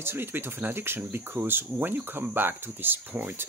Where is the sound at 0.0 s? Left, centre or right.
Right.